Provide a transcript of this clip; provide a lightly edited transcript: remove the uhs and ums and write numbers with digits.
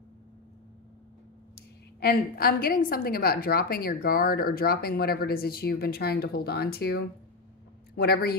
And I'm getting something about dropping your guard or dropping whatever it is that you've been trying to hold on to. Whatever